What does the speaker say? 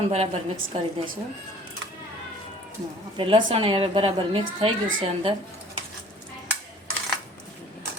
બરાબર મિક્સ કરી દઈશું. આપણે લસણ હવે બરાબર મિક્સ થઈ ગયું છે અંદર.